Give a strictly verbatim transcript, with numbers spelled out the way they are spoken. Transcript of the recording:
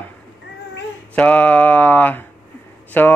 So, so.